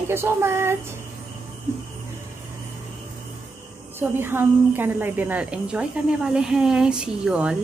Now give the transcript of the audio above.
Thank you so much. So अभी हम candle light dinner enjoy करने वाले हैं। See you all.